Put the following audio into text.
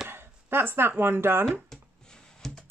that's that one done.